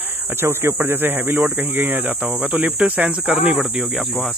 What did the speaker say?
अच्छा, उसके ऊपर जैसे हैवी लोड कहीं कहीं आ जाता होगा तो लिफ्ट सेंस करनी पड़ती होगी आपको हाथ।